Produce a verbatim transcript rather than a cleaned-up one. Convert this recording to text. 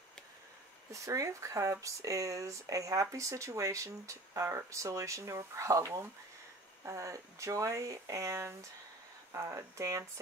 The Three of Cups is a happy situation to, or solution to a problem, uh, joy and uh, dancing.